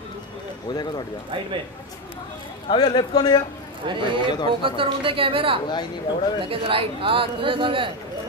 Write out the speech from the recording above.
हो जाएगा तो हट जा। राइट में। हाँ भैया, लेफ्ट कौन है यार? अरे फोकस तर होऊन दे कॅमेरा. लगेच राईट. हा, तुझ्यासारखं आहे.